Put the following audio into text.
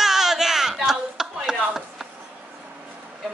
Out. $20.